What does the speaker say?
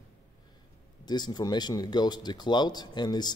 This information goes to the cloud and is